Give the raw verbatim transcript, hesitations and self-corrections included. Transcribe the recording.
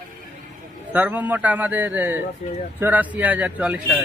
সর্বমোট আমাদের চৌরাশি হাজার চুয়াল্লিশ টাকা।